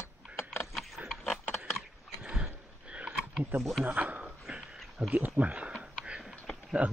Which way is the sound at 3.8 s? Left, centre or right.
Right.